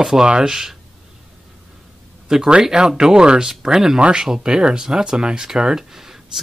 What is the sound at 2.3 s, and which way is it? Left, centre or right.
Speech, centre.